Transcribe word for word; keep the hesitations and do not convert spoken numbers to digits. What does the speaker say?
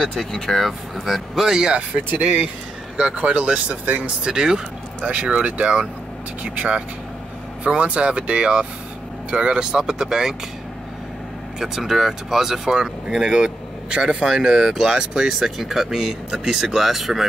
Get taken care of event. But yeah, for today, I got quite a list of things to do. I actually wrote it down to keep track. For once, I have a day off, so I gotta stop at the bank, get some direct deposit form. I'm gonna go try to find a glass place that can cut me a piece of glass for my